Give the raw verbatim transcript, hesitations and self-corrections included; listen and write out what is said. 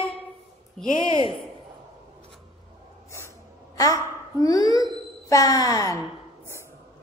Yes. A N, fan.